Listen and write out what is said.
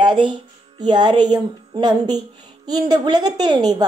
அதே யாரையும் நம்பி இந்த உலகத்தில் நீ.